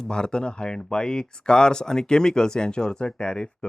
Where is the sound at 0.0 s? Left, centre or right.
Left.